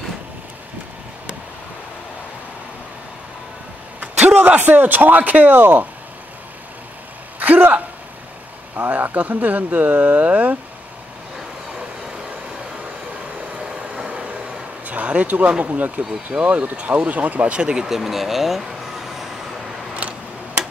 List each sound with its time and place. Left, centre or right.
4.6 s speech: right
7.3 s a sound: right
8.7 s speech: right
13.9 s vehicle: right
14.9 s speech: right
16.7 s speech: right
17.6 s speech: right
17.8 s speech: centre
19.9 s a sound: right